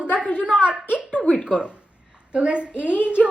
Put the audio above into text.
দেখার জন্য আর একটু ওয়েট করো। তো গাইস, এই যে।